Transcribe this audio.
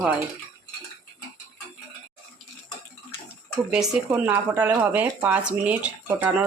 হয়। খুব বেশিক্ষণ না ফোটালে হবে, 5 মিনিট ফোটানোর।